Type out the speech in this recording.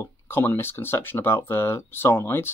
Common misconception about the solenoids.